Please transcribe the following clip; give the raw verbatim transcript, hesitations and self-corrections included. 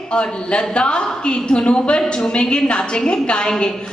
और लद्दाख की धुनों पर झूमेंगे, नाचेंगे, गाएंगे।